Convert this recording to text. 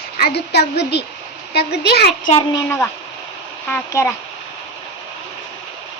ಅದು ತಗದಿ ತಗದಿ ಹಚ್ಚಾರ ನಿನಗ ಹಾಕ್ಯಾರ.